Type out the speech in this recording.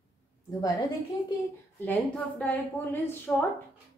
दोबारा देखें कि length of dipole is short.